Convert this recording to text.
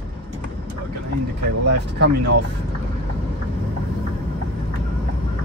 I'm gonna indicate left coming off.